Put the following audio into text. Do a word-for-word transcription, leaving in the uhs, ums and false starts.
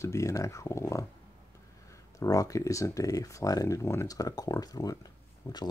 To be an actual, uh, the rocket isn't a flat-ended one, it's got a core through it, which